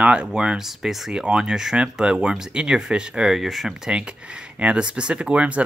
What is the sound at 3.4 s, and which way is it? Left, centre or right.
Speech, centre.